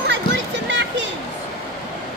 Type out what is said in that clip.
My God, it's a Macca's!